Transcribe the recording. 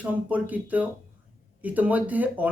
সম্পর্কিত ইতিমধ্যে।